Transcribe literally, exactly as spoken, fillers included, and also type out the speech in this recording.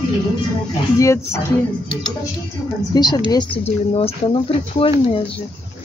Детские. тысяча двести девяносто. Ну, прикольные же.